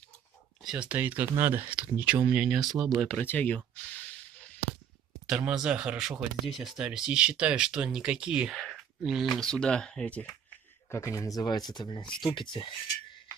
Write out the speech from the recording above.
Все стоит как надо. Тут ничего у меня не ослабло, я протягивал. Тормоза хорошо хоть здесь остались. И считаю, что никакие сюда эти, как они называются-то, блин, ступицы.